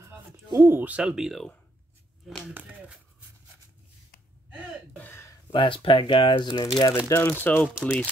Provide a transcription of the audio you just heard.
Ooh, Selby, though. Last pack, guys, and if you haven't done so, please